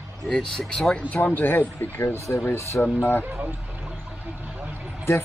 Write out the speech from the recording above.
It's exciting times ahead because there is some